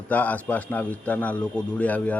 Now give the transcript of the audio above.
આસપાસના વિસ્તારના લોકો દોડી આવ્યા.